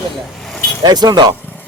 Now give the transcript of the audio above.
ആക്സിഡന്റോ?